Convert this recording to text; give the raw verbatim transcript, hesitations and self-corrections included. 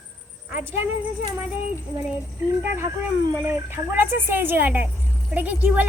আজকে আমি এসেছি আমাদের এই মানে তিনটা ঠাকুরের মানে ঠাকুর আছে সেই জায়গাটায়, ওটাকে কি বলে?